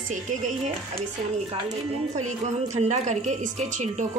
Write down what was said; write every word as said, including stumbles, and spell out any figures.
सेके गई है। अब इसे हम निकाल लेते हैं। मूंगफली को हम ठंडा करके इसके छिलटों को।